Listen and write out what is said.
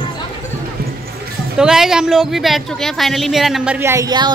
तो गाइस हम लोग भी बैठ चुके हैं, फाइनली मेरा नंबर भी आ गया।